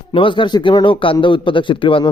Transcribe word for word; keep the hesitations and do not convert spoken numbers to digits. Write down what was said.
नमस्कार शेतकरी बांधव, कांदा उत्पादक शेतकरी बांधव.